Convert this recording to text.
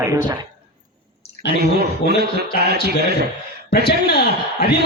आहे आणि होणं काळाची गरज आहे. प्रचंड अभिमान.